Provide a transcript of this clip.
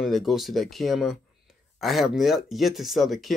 That goes to that camera. I have not yet to sell the camera.